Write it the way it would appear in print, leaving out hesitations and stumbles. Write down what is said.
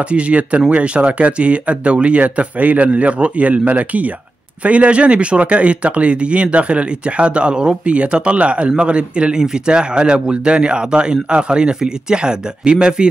استراتيجية تنويع شراكاته الدولية تفعيلا للرؤية الملكية. فإلى جانب شركائه التقليديين داخل الاتحاد الأوروبي، يتطلع المغرب إلى الانفتاح على بلدان أعضاء آخرين في الاتحاد، بما في